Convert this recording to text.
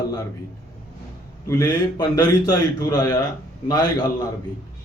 घालणार भीक. तुले पंढरीचा इठूराया नाय घालणार भीक.